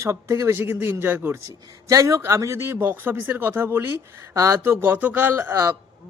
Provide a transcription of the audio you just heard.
সব থেকে বেশি কিন্তু এনজয় করছি। যাই হোক, আমি যদি বক্স অফিসের কথা বলি, তো গতকাল